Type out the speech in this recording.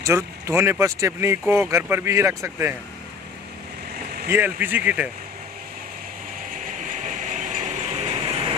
जरूरत होने पर स्टेपनी को घर पर भी ही रख सकते हैं। ये LPG kit है।